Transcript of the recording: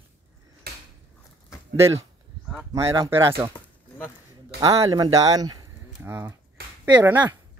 Del, mga ilang peraso? 5. Ah, 500. Ah. Pera na.